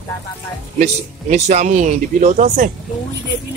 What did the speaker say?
La papa l. Mesye a mouri depi lè w te ansent? Wi, depi.